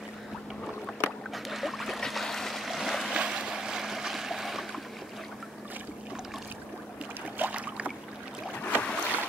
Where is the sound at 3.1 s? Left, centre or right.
Centre.